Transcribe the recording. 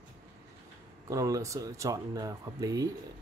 Cũng là một sự chọn hợp lý.